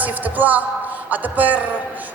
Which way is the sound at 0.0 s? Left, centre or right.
Right.